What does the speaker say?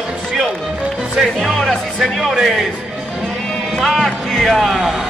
Señoras y señores, magia.